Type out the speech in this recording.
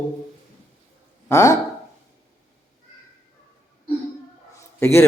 हा, हे घे रे.